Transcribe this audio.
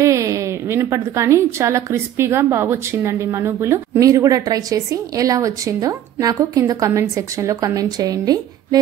వినపడదు కానీ చాలా క్రిస్పీగా బాగొచ్చిందండి మనుబులు. మీరు కూడా ట్రై చేసి ఎలా వచ్చిందో నాకు కింద కమెంట్ సెక్షన్లో కమెంట్ చేయండి.